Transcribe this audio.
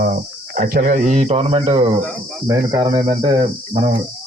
యాక్చువల్గా ఈ tournament main కారణం ఏంటంటే మనం